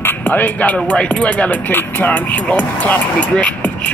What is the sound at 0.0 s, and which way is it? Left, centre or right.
Music, left.